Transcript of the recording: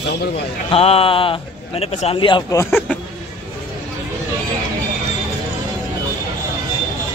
हाँ मैंने पहचान लिया आपको।